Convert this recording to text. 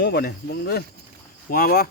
บ่เนี่ย เบิ่งเด้อ หัวบ่